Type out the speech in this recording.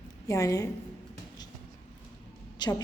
Yani.